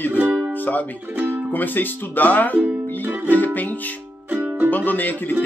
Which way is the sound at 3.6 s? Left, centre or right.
Left.